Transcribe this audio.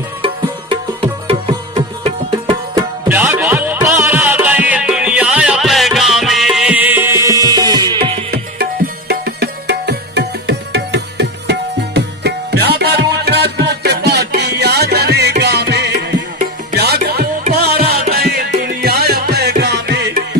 بیا گوں اوپارا دئیں دنیا ءَ پیغامے۔ بیا بلوچ راج گوں تپاکی ءَ جنیں گامے۔ بیا گوں اوپارا دئیں دنیا ءَ پیغامے۔